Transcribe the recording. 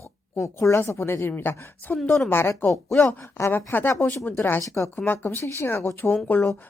골라서 보내드립니다. 선도는 말할 거 없고요. 아마 받아보신 분들은 아실 거예요. 그만큼 싱싱하고 좋은 걸로.